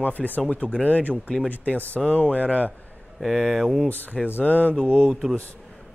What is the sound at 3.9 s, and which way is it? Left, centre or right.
Speech, left.